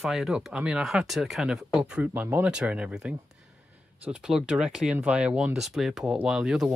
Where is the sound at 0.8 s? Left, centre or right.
Centre.